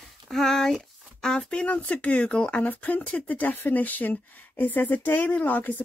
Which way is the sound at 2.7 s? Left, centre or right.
Left.